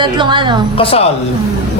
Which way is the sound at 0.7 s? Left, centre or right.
Centre.